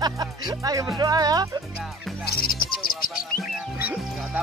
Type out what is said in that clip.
Lagi berdoa ya. Enggak, itu apa namanya? Enggak tahu.